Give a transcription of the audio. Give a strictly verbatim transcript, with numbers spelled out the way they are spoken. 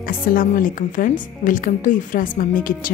அஸ்ஸலாமு அலைக்கும் friends, welcome to Ifra's mummy kitchen.